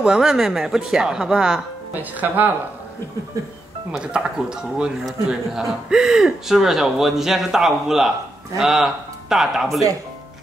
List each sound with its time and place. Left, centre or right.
0.0 s speech: centre
2.0 s speech: right
3.9 s speech: centre